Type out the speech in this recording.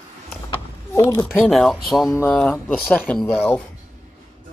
All the pinouts on the second valve.